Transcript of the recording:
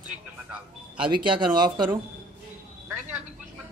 ठीक है, मैं डाल दूँ। अभी क्या करूँ, ऑफ करूँ? नहीं, अभी कुछ मत।